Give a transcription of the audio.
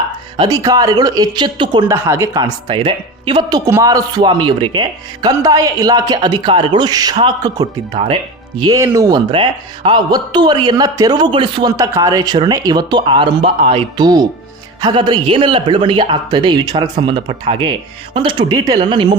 ಅಧಿಕಾರಿಗಳು ಎಚ್ಚೆತ್ತುಕೊಂಡ ಹಾಗೆ ಕಾಣಿಸ್ತಾ ಇದೆ. ಇವತ್ತು ಕುಮಾರಸ್ವಾಮಿಯವರಿಗೆ ಕಂದಾಯ ಇಲಾಖೆ ಅಧಿಕಾರಿಗಳು ಶಾಕ್ ಕೊಟ್ಟಿದ್ದಾರೆ. ಏನು ಅಂದ್ರೆ, ಆ ಒತ್ತುವರಿಯನ್ನ ತೆರವುಗೊಳಿಸುವಂತ ಕಾರ್ಯಾಚರಣೆ ಇವತ್ತು ಆರಂಭ ಆಯಿತು. ಹಾಗಾದ್ರೆ ಏನೆಲ್ಲ ಬೆಳವಣಿಗೆ ಆಗ್ತಾ ಇದೆ ಈ ವಿಚಾರಕ್ಕೆ ಸಂಬಂಧಪಟ್ಟ ಹಾಗೆ ಒಂದಷ್ಟು ಡೀಟೇಲ್ ಅನ್ನ ನಿಮ್ಮ.